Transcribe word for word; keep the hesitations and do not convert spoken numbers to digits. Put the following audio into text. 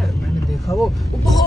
मैंने देखा वो, वो बहुत।